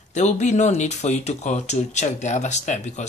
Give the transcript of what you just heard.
There will be no need for you to call to check the other step because